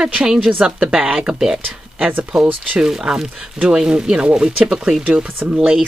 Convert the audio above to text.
It changes up the bag a bit as opposed to doing, you know, what we typically do, put some lace.